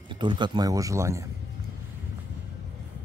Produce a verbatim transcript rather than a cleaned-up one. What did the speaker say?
И только от моего желания.